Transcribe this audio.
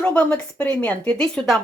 Робимо експеримент. Іди сюди.